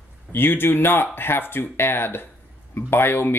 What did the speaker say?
You do not have to add biomedia.